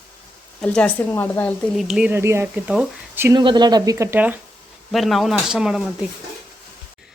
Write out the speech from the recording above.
ಅಲ್ಲಿ ಜಾಸ್ತಿ ಹಂಗೆ ಮಾಡ್ದಾಗಲ್ತ. ಇಲ್ಲಿ ಇಡ್ಲಿ ರೆಡಿ ಹಾಕಿತ್ತಾವು. ಚಿನ್ನುಗದೆಲ್ಲ ಡಬ್ಬಿ ಕಟ್ಟ್ಯಾಳ. ಬರ್ರಿ, ನಾವು ನಾಷ್ಟ ಮಾಡಮಂತ ಈಗ.